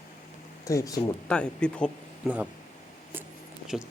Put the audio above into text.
เทพสมุทรใต้พิภพนะครับ ชุด